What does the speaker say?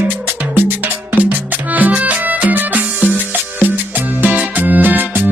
(no speech)